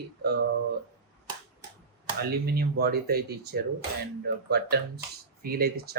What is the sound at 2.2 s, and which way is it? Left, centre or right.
Speech, right.